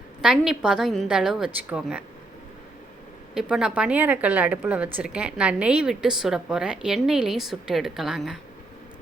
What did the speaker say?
தண்ணி பதம் இந்த அளவு வச்சுக்கோங்க. இப்போ நான் பணியாரக்கல் அடுப்பில் வச்சுருக்கேன். நான் நெய் விட்டு சுட போகிறேன். எண்ணெயிலையும் சுட்டு எடுக்கலாங்க.